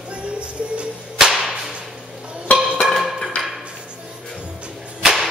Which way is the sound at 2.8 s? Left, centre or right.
Centre.